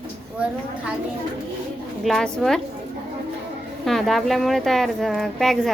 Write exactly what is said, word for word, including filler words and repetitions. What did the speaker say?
वरून खाली. ग्लासवर हां दाबल्यामुळे तयार झा पॅक झाला.